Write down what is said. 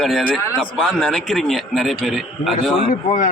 கிடையாது, தப்பா நினைக்கிறீங்க நிறைய பேர். அதுவும் சொல்லி போங்க.